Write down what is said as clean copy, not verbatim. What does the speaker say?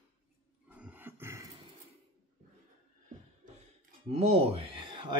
Moi.